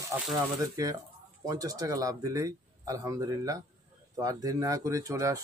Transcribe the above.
আপনারা আমাদেরকে 50 টাকা লাভ দিলেই আলহামদুলিল্লাহ। তো আর দেরি না করে চলে আসুন।